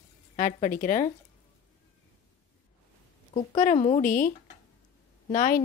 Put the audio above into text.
Add பண்ணிக்கிறேன். குக்கரை மூடி நான்.